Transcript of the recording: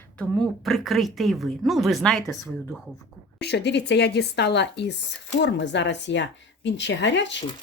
Тому прикрийте й ви. Ну, ви знаєте свою духовку. Що, дивіться, я дістала із форми, зараз він ще гарячий.